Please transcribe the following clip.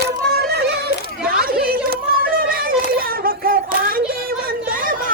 வாங்கி வந்த.